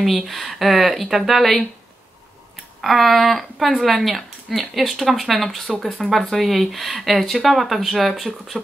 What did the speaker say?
I tak dalej. A pędzle nie. Nie, jeszcze czekam na jedną przesyłkę, jestem bardzo jej ciekawa, także.